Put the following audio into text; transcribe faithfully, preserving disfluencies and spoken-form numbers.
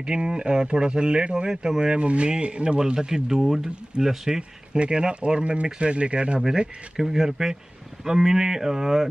लेकिन थोड़ा सा लेट हो गए, तो मैं मम्मी ने बोला था कि दूध लस्सी लेके आना, और मैं मिक्स वेज लेके आया ढाबे से, क्योंकि घर पे मम्मी ने।